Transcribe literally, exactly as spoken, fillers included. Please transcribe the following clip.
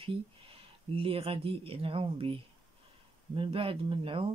اللي غادي نعوم به. من بعد من نعوم.